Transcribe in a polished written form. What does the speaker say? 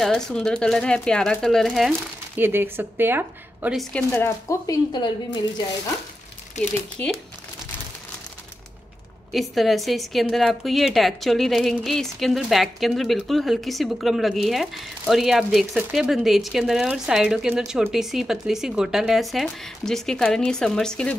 ज़्यादा सुंदर कलर है, प्यारा कलर है, ये देख सकते हैं आप। और इसके अंदर आपको पिंक कलर भी मिल जाएगा। ये देखिए इस तरह से इसके अंदर आपको ये अटैच चोली रहेंगी। इसके अंदर बैक के अंदर बिल्कुल हल्की सी बुकरम लगी है और ये आप देख सकते हैं बंदेज के अंदर है और साइडों के अंदर छोटी सी पतली सी गोटा लेस है, जिसके कारण ये समर्स के लिए।